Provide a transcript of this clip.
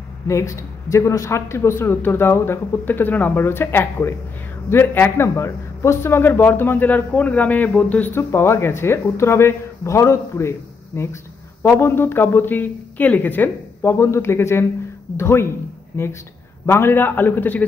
Next, যে কোনো 60টি প্রশ্নের উত্তর দাও। দেখো প্রত্যেকটার জন্য নাম্বার রয়েছে 1 করে। 2-এর 1 নম্বর, পশ্চিমবঙ্গের বর্ধমান জেলার কোন গ্রামে বৌদ্ধ স্তূপ পাওয়া গেছে? উত্তর হবে ভরতপুরে। নেক্সট, পবনদূত কাব্যটি কে লিখেছেন? পবনদূত লিখেছেন ধৈ। নেক্সট, বাঙালিরা আলু খেতে শিখেছে।